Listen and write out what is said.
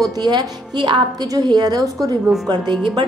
होती है कि आपके जो हेयर है उसको रिमूव कर देगी, बट।